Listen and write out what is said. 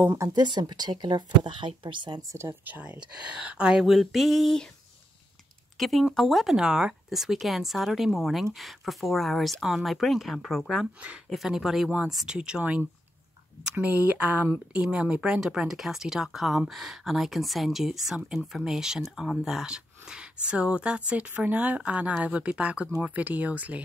And this in particular for the hypersensitive child. I will be giving a webinar this weekend, Saturday morning, for 4 hours on my Brain Camp program. If anybody wants to join me, email me, brenda@brendacassidy.com, and I can send you some information on that. So that's it for now, and I will be back with more videos later.